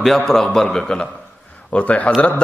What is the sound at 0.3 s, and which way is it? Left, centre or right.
A man's voice, centre.